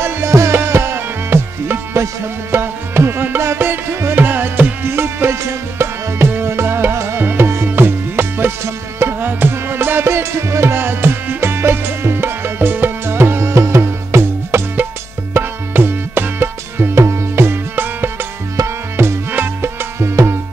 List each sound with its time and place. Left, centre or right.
0.0 s music: right
7.2 s tabla: right
9.2 s music: right
15.3 s tabla: right
19.0 s music: right